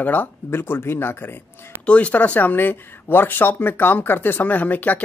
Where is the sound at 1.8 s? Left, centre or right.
Left.